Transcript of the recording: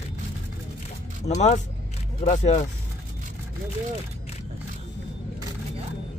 Una más. Gracias. Gracias.